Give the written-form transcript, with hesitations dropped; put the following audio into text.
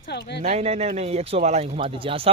नहीं नहीं नहीं नहीं, 100 वाला ही घुमा दीजिए। सब।